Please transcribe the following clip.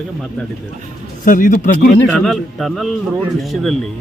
ಮಾತನಾಡಿದ್ದೇನೆ. ಸರ್, ಇದು ಪ್ರಕೃತಿ ಟನಲ್ ರೋಡ್ ವಿಷಯದಲ್ಲಿ.